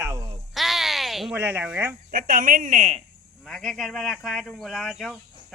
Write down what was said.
આવો. હું બોલાવી લાવું એમ? તો તમે જ ને. માગે ગરબા રાખવા તું બોલાવા છો.